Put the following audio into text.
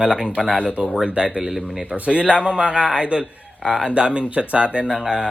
Malaking panalo to, world title eliminator. So yun lamang, mga ka-idol. Ang daming chat sa atin ng